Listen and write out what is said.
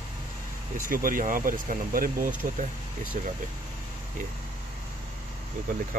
इसके ऊपर यहाँ पर इसका नंबर एम्बोस्ड होता है, इस जगह पे ये ऊपर लिखा।